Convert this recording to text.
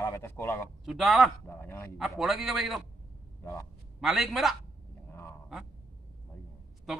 Lah, batas sekolah kau. Sudahlah. Sudahlah, jangan lagi. Apo lagi gawe kito? Sudahlah. Maling dak? Jangan. Hah? Maling. Stop.